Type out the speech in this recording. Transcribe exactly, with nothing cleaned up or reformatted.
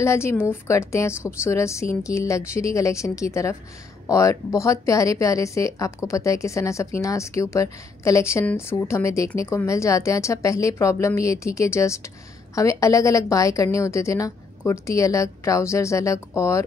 जी move करते हैं इस खूबसूरत सीन की लग्जरी कलेक्शन की तरफ। और बहुत प्यारे प्यारे से आपको पता है कि सना सफ़ीनाज़ के ऊपर कलेक्शन सूट हमें देखने को मिल जाते हैं। अच्छा, पहले प्रॉब्लम ये थी कि जस्ट हमें अलग अलग बाय करने होते थे ना, कुर्ती अलग, ट्राउज़र्स अलग और।